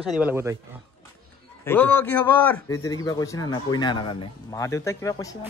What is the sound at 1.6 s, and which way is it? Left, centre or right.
A man's voice, centre.